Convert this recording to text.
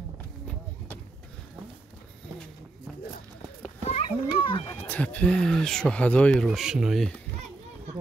تپه شهدای روشنایی.